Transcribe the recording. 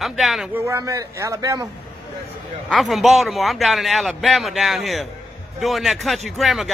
I'm down in where I'm at, Alabama. I'm from Baltimore. I'm down in Alabama down here doing that country grammar.